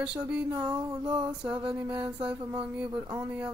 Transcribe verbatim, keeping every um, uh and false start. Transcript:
There shall be no loss of any man's life among you, but only of